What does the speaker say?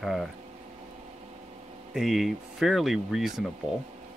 a fairly reasonable.